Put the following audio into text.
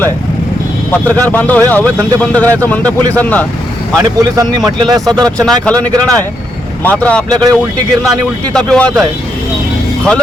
आहे. पत्रकार बांधव हे अवैध धंदे बंद करायचं म्हणतं पोलिसांना आणि पोलिसांनी म्हटलेलं आहे सदरक्षण आहे, खलनिग्रहण आहे. मात्र आपल्याकडे उलटी गिरणं आणि उलटी तापी वाहत आहे. खल.